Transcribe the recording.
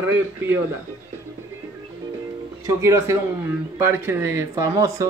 Re piola. Yo quiero hacer un parche de famoso.